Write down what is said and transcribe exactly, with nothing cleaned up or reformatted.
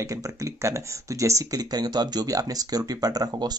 Icon पर click करना है। तो जैसे ही क्लिक करेंगे तो आप जो भी आपने सिक्योरिटी पैटर्न रखा होगा।